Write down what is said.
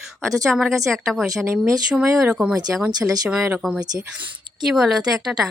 অথচ আমার কাছে একটা পয়সা নেই। মেয়ের সময়ও এরকম হয়েছে, এখন ছেলের সময়ও এরকম হয়েছে। কী বলো তো, একটা টাকা।